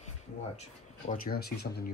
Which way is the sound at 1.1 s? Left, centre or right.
Left.